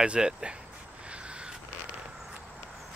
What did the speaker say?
It.